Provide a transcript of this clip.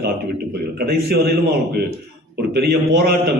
காட்டிவிட்டு போகிறார். கடைசி வரையிலும் அவருக்கு ஒரு பெரிய போராட்டம்.